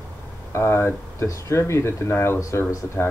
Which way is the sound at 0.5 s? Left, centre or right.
Left.